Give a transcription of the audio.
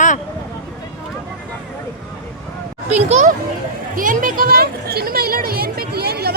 Pink, ಏನ್ ಬೇಕವ? ಚಿನ್ನಮ್ಮ, ಇಲ್ಲೋಡು, ಏನ್ ಬೇಕು? ಏನಿಲ್ಲ.